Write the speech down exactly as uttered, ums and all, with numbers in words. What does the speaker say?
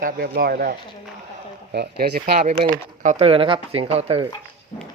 ครับเรียบร้อยแล้ว เออเดี๋ยวสิพาไปเบิ่งเคาน์เตอร์นะครับ สิ่งเคาน์เตอร์